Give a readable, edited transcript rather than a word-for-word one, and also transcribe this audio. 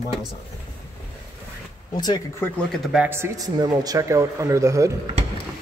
Miles on it. We'll take a quick look at the back seats and then we'll check out under the hood.